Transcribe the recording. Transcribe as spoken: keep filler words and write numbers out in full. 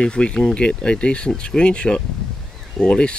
If we can get a decent screenshot, or at least.